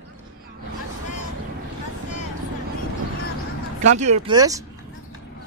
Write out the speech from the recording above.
Come to your place.